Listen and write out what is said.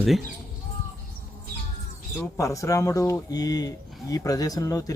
అది పరశురాముడు ఈ ప్రదేశంలో.